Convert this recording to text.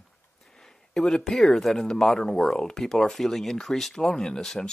It would appear that in the modern world, people are feeling increased loneliness and